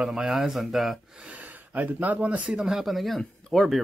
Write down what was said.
Front of my eyes, and I did not want to see them happen again or be